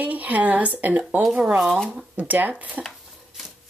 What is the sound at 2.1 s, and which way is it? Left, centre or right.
Speech, right.